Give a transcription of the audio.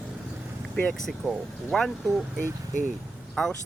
Mexico 1288.